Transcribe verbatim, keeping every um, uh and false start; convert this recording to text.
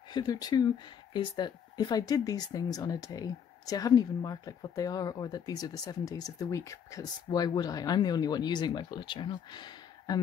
Hitherto is that if I did these things on a day, see, I haven't even marked like what they are or that these are the seven days of the week, because why would I? I'm the only one using my bullet journal. Um,